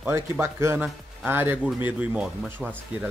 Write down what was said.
Olha que bacana a área gourmet do imóvel, uma churrasqueira.